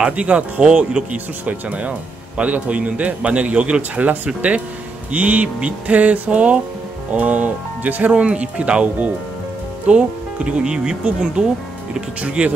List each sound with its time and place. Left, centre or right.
0.0 s speech: right